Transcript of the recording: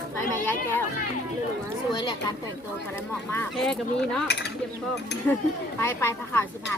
ไปแม่ยายแก้ว สวยแหละการแต่งตัวก็ได้เหมาะมาก แค่ก็มีเนาะเตรียมพร้อม ไปไปพระข่าวสิพา